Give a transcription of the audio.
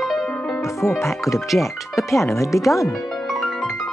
Before Pat could object, the piano had begun.